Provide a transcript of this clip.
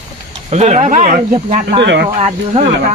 对了，对了。